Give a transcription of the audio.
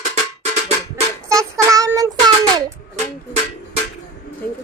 Subscribe my channel. Thank you.